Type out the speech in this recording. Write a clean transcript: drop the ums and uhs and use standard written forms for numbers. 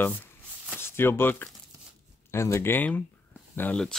Steelbook and the game. Now let's